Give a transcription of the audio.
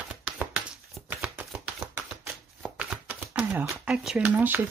Alors, actuellement, chez